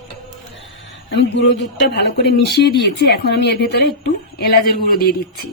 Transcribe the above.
আমি গুঁড়ো দুধটা ভালো করে মিশিয়ে দিয়েছি। এখন আমি এর ভেতরে একটু এলাচের গুঁড়ো দিয়ে দিচ্ছি।